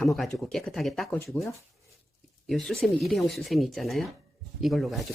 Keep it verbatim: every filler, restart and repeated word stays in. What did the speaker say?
감아가지고 깨끗하게 닦아주고요. 이 수세미, 일회용 수세미 있잖아요. 이걸로 가지고.